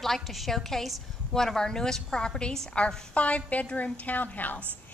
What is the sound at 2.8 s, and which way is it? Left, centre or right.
A woman's voice, left.